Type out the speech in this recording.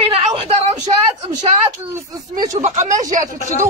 كاينه وحده راه مشات سميتو باقا ما جات.